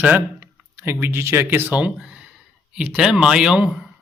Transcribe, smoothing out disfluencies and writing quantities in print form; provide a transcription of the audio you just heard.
Jak widzicie, jakie są. I te mają.